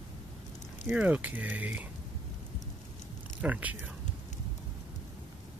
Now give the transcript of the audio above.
You're okay, aren't you?